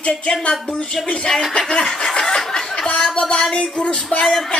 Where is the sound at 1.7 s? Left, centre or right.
Left.